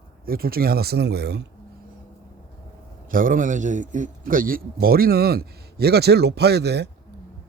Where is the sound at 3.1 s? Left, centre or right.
Right.